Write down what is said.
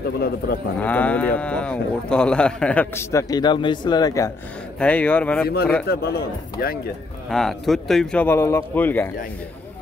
Bo'ladi propan, o'lyapti. O'rtoqlar, qishda qiynalmaysizlar ekan. Tayyor mana. Зима, лето balon yangi. Ha, to'rtta yumshoq balonlar qo'yilgan. Yangi.